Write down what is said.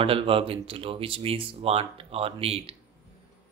Modal verb in Tulu, which means want or need.